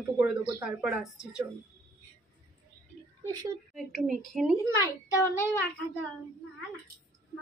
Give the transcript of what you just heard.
করে দেবো, তারপর আসছি, চলো। একটু মেখে নিই। মাইকটা অনেক মাখাতে হবে না না।